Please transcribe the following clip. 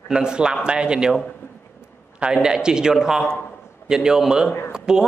នឹងស្លាប់ដែរញាតិញោម។ ហើយអ្នកជិះយន្តហោះញាតិញោមមើលខ្ពស់។